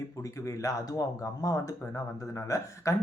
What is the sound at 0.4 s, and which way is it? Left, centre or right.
Speech, left.